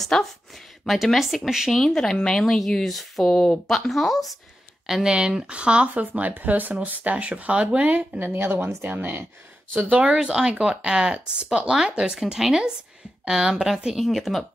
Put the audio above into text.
Stuff. My domestic machine that I mainly use for buttonholes, and then half of my personal stash of hardware, and then the other one's down there. So those I got at Spotlight, those containers, but I think you can get them at